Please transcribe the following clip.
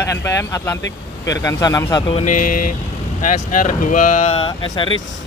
NPM Atlantic Vircansa 61 ini SR2 S series.